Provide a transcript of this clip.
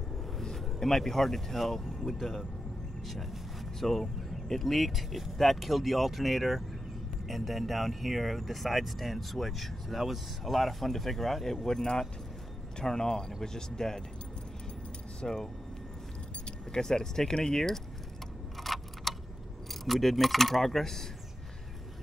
It might be hard to tell with the shed. So it leaked, that killed the alternator, and then down here, the side stand switch. So that was a lot of fun to figure out. It would not turn on, it was just dead. So like I said, it's taken a year. We did make some progress.